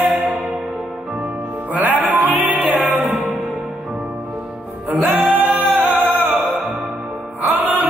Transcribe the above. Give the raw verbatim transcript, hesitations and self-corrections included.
Well, I've been way down low on my